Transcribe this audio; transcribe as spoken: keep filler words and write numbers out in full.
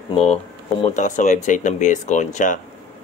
Mo, pumunta ka sa website ng B S Concha.